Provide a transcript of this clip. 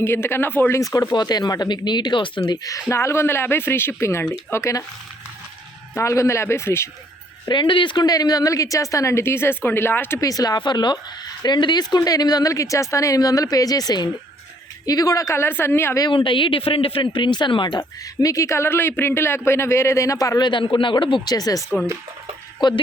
ఇంకెంతకన్నా foldings కూడా పోతాయి అనమాట. మీకు నీట్గా వస్తుంది. 450 ఫ్రీ షిప్పింగ్ అండి. ఓకేనా? 450 free shipping. రెండు తీసుకుంటే 800కి ఇచ్చేస్తానండి, తీసేసుకోండి. లాస్ట్ పీసులు ఆఫర్లో రెండు తీసుకుంటే 800కి ఇచ్చేస్తాను. 800 పే చేసేయండి. ఇవి కూడా కలర్స్ అన్నీ అవే ఉంటాయి, different different prints అనమాట. మీకు ఈ కలర్లో ఈ ప్రింట్ లేకపోయినా వేరేదైనా పర్వాలేదు అనుకున్నా కూడా బుక్ చేసేసుకోండి. కొద్ది.